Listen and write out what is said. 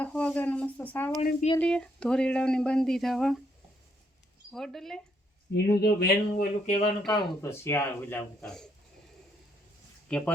10 વાગ્યાનું મસ્ત સાવણી પીએ લઈએ, ધોરીડાની બંધી થવા વડલે. એનું તો બેન ઓલું કહેવાનું કામ તો શિયાળ ઓલા ઉતાર કે.